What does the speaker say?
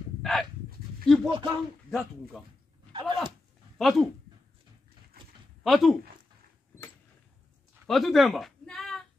I bɔ kan da tugun kan. Ala la. Fatu. Fatu. Fatu Demba. Na.